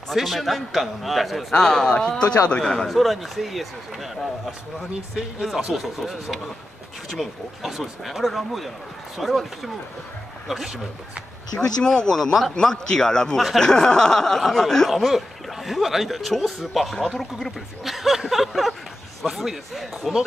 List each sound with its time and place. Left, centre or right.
0.1 s speech: centre
2.9 s speech: centre
11.5 s speech: centre